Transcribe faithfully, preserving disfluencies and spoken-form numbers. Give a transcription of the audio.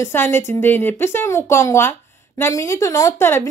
Esala neti ndeni epesami mokongo na minute naotala.